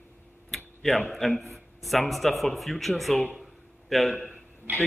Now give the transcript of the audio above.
Yeah, and some stuff for the future. So there are big